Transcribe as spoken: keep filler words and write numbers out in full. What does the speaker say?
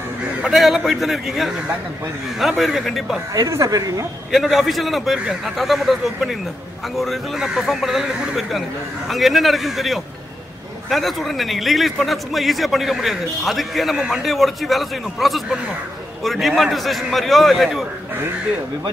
பட்டாயாலாம் போயிட்டு தானே இருக்கீங்க? நான் போயிருக்கேன் கண்டிப்பா. எதுக்கு சார் போயிருக்கீங்க? என்னோட அஃபிஷியலாக நான் போயிருக்கேன். நான் டாடா மோட்டார்ஸ்ல ஒர்க் பண்ணியிருந்தேன். அங்கே ஒரு இதில் நான் பெர்ஃபார்ம் பண்ணதால எனக்கு கூட்டு போயிருக்காங்க. அங்கே என்ன நடக்குன்னு தெரியும். நான் தான் சொல்றேன், நீங்கள் லீகலைஸ் பண்ணால் சும்மா ஈஸியாக பண்ணிக்க முடியாது. அதுக்கே நம்ம மண்டையை உடச்சி வேலை செய்யணும், ப்ராசஸ் பண்ணணும். ஒரு டிமானிட்டைசேஷன் மாதிரியோ இல்லாட்டி ரெண்டு.